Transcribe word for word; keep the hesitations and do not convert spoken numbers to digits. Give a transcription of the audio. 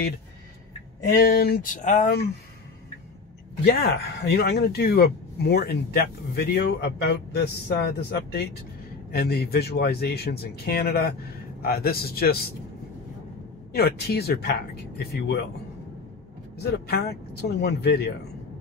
And um, yeah, you know, I'm going to do a more in-depth video about this uh, this update and the visualizations in Canada. Uh, this is just, you know, a teaser pack, if you will. Is it a pack? It's only one video.